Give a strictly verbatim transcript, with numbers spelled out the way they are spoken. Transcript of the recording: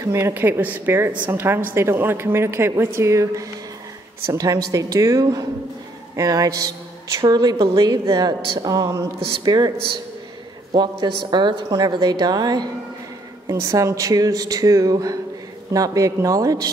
Communicate with spirits. Sometimes they don't want to communicate with you. Sometimes they do. And I truly believe that um, the spirits walk this earth whenever they die, and some choose to not be acknowledged.